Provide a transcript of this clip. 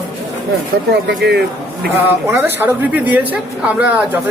হ্যাঁ, তারপর আপনাকে ওনাদের স্মারকলিপি দিয়েছেন, আমরা যথা।